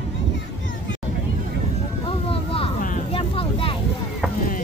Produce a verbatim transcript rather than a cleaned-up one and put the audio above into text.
哇哇哇！像炮弹一样。